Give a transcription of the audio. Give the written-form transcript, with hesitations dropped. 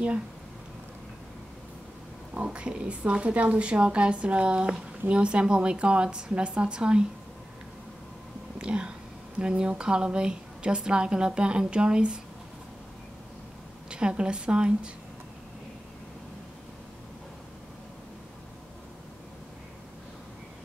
Here. Okay, so today I want to show you guys the new sample we got last time. Yeah, the new colorway, just like the Ben and Jerry's. Check the side.